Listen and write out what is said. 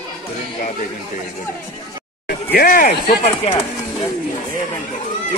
Green का देखें। ये super catch.